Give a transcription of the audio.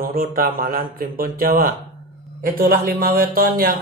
Rotamalan Primbon Jawa. Itulah 5 weton yang